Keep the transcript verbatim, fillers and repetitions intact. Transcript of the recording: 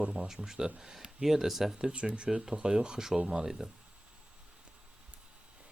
Formalaşmışdı. Y də səhvdir, çünki toxa yox, xış olmalı idi.